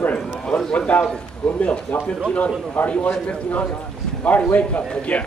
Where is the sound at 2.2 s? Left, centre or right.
Left.